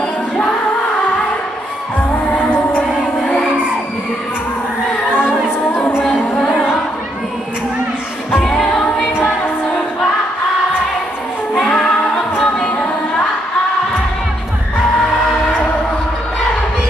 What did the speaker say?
The way that I used to be. I took the red off the beat. Kill me, but I survived. Now I'm coming alive. I'll never be.